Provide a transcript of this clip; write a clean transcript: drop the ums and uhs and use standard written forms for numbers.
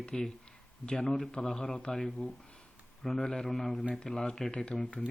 అయితే జనవరి 16వ తారీఖు 2024 అయితే లాస్ట్ డేట్ అయితే ఉంటుంది.